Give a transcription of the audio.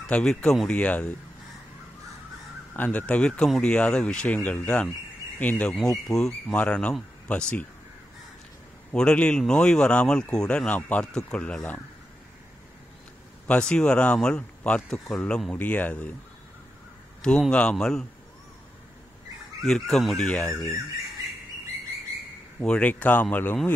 தவிர்க்க முடியாது. அந்த தவிர்க்க முடியாத விஷயங்கள்தான் இந்த மூப்பு, மரணம், பசி. உடலில் நோய் வராமல் கூட நாம் பார்த்து கொள்ளலாம். பசி வராமல் பார்த்து கொள்ள முடியாது. தூங்காமல் இருக்க முடியாது. உழைக்காமலும்.